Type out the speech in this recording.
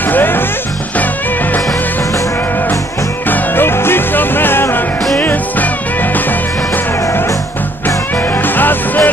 Baby, don't treat your man like this. I said.